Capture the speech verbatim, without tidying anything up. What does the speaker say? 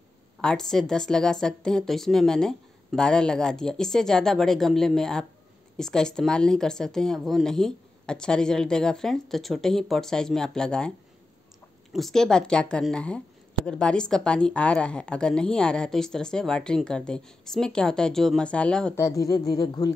आठ से दस लगा सकते हैं, तो इसमें मैंने बारह लगा दिया। इससे ज़्यादा बड़े गमले में आप इसका इस्तेमाल नहीं कर सकते हैं, वो नहीं अच्छा रिजल्ट देगा फ्रेंड्स। तो छोटे ही पॉट साइज में आप लगाएं। उसके बाद क्या करना है, अगर बारिश का पानी आ रहा है, अगर नहीं आ रहा है तो इस तरह से वाटरिंग कर दें। इसमें क्या होता है, जो मसाला होता है धीरे धीरे घुल।